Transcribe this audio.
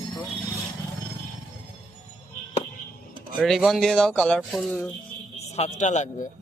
Ribbon দিয়ে দাও, colourful 7টা লাগবে।